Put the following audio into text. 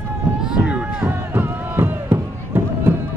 Huge.